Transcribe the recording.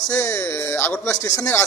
আগরতলা স্টেশনের।